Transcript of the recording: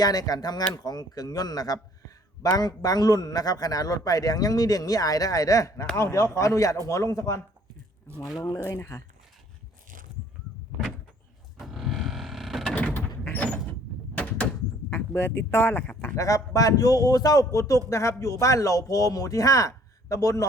ยาในการทำงานของเครื่องยนต์นะครับ บางรุ่นนะครับ ขนาดรถป้ายแดงยังมีเด้งมีอายได้อายเด้อนะเอาเดี๋ยวขออนุญาตเอาหัวลงสักก่อน หัวลงเลยนะคะ อ่ะเบอร์ติดต่อล่ะค่ะป้า นะครับบ้านยูอูเศร้ากุตุกนะครับ อยู่บ้านเหล่าโพหมู่ที่ 5ตำบลหนอง